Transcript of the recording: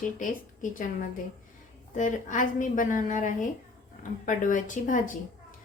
Taste किचनमध्ये. तर आज मी बनवणार आहे पडवाची भाजी.